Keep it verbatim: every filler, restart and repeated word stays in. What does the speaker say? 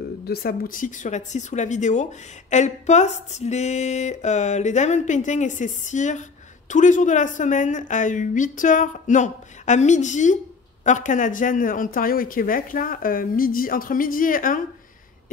De sa boutique sur Etsy sous la vidéo. Elle poste les, euh, les diamond paintings et ses cires tous les jours de la semaine à huit heures, non, à midi, heure canadienne, Ontario et Québec, là, euh, midi, entre midi et un.